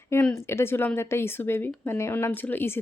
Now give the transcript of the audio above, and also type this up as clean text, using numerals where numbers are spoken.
এখানে এটা ছিল আমাদের একটা ইস্যু বেবি, মানে ওর নাম ছিল।